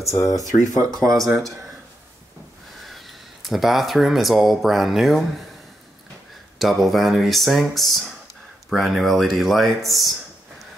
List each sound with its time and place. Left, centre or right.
0.0 s speech: left
0.4 s speech: right
2.9 s speech: centre
6.6 s speech: centre